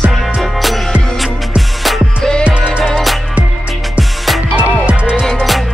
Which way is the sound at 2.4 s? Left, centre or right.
Right.